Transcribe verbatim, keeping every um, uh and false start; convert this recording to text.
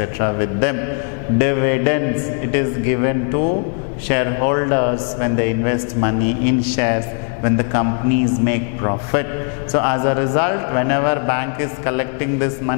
With them. Dividends, it is given to shareholders when they invest money in shares, when the companies make profit. So as a result, whenever bank is collecting this money,